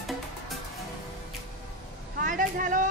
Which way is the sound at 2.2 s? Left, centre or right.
Centre.